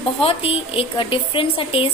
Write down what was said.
बहुत ही एक डिफरेंट सा टेस्ट।